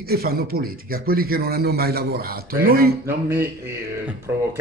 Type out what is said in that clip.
E fanno politica, quelli che non hanno mai lavorato. Beh, non mi provocare.